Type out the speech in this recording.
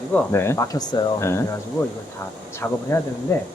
네. 막혔어요. 네. 그래가지고 이걸 다 작업을 해야 되는데.